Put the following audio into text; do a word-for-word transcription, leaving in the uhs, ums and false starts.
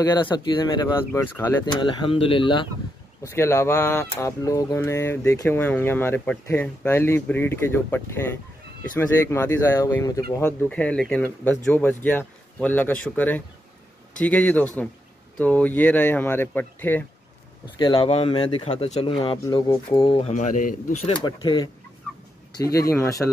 वगैरह सब चीज़ें मेरे पास बर्ड्स खा लेते हैं अल्हम्दुलिल्लाह। उसके अलावा आप लोगों ने देखे हुए होंगे हमारे पट्ठे, पहली ब्रीड के जो पट्ठे हैं, इसमें से एक मादी ज़ाया हो गई, मुझे बहुत दुख है, लेकिन बस जो बच गया वो अल्लाह का शुक्र है। ठीक है जी दोस्तों, तो ये रहे हमारे पट्ठे। उसके अलावा मैं दिखाता चलूँ आप लोगों को हमारे दूसरे पट्ठे। ठीक है जी, माशाल्लाह।